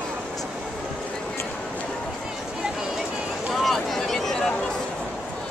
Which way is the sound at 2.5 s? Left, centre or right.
Centre.